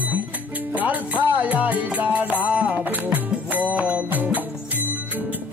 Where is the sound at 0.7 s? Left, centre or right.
Right.